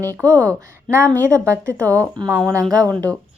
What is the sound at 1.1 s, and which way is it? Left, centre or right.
Speech, right.